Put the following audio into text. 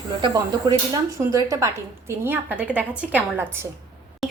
চুলোটা বন্ধ করে দিলাম। সুন্দর একটা বাটিতে নিয়ে আপনাদেরকে দেখাচ্ছি কেমন লাগছে।